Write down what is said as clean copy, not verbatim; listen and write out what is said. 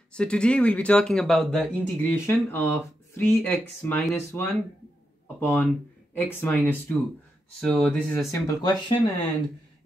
So today we'll be talking about the integration of 3x minus 1 upon x minus 2. So this is a simple question, and